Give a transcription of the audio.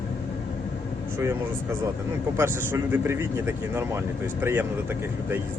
Що я можу сказати? Ну, по-перше, що люди привітні такі, нормальні, тобто приємно до таких людей їздити.